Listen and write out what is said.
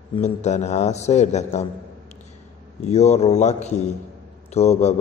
من تەنها سەیر دەکەم. You're lucky. تۆ بە.